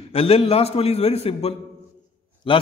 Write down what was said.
And then last one is very simple. Last.